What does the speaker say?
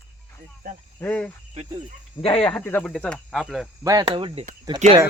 घ्या हे हातीचा बड्डे, चला आपलं बायाचा बड्डे.